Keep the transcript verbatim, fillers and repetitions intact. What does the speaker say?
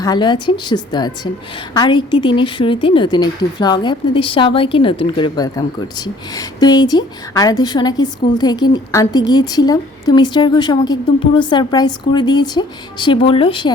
ভালো আছেন, সুস্থ আছেন। আর একটি দিনের শুরুতে নতুন একটি ভ্লগে আপনাদের সবাইকে নতুন করে welcome করছি। তো এই যে আরাধ্য সোনাকে স্কুল থেকে আনতে গিয়েছিলাম, তো মিস্টার ঘোষ আমাকে একদম পুরো সারপ্রাইজ করে দিয়েছে। সে বলল সে